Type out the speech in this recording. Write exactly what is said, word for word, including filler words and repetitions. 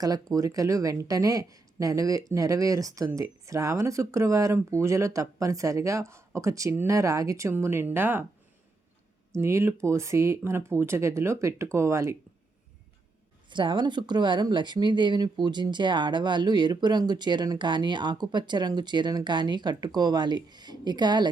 కోరికలు వెంటనే నెరవే నెరవేరుస్తుంది. శ్రావణ శుక్రవారం పూజలో తప్పనిసరిగా ఒక చిన్న రాగి చెంబు నిండా నీళ్లు పోసి మన పూజ గదిలో పెట్టుకోవాలి. శ్రావణ శుక్రవారం లక్ష్మీదేవిని పూజించే ఆడవాళ్ళు ఎరుపు రంగు చీరను కానీ ఆకుపచ్చ రంగు చీరను కానీ కట్టుకోవాలి. ఇక.